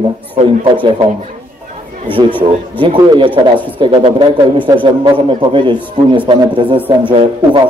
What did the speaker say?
Swoim pociechom w życiu. Dziękuję jeszcze raz, wszystkiego dobrego i myślę, że możemy powiedzieć wspólnie z panem prezesem, że uważamy.